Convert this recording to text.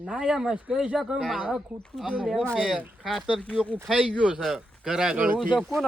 ના યાર, મસ્કરી છે કે મારે ખૂટતું તો આમ હું લેવા કે ખાતર કયો ઉઠાઈ ગયો છે ઘર આગળથી. એવું છે કોણ?